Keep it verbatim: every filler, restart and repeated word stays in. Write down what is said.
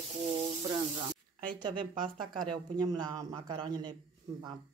Cu brânză. Aici avem pasta care o punem la macaroanele.